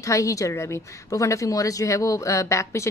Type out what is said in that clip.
Thai ही चल रहा है अभी। प्रोफंडा फिमोरिस जो है वो बैक पे।